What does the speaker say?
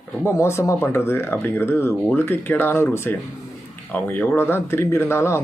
ரொம்ப மோசமாக பண்ணுறது அப்படிங்கிறது ஒழுக்கக்கேடான ஒரு விஷயம். அவங்க எவ்வளோ தான் திரும்பி இருந்தாலும்.